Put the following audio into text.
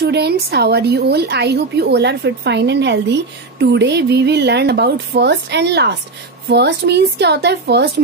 Students, how are you all? I hope you all are fit, fine and healthy. Today we will learn about first and last. First means क्या होता है? First.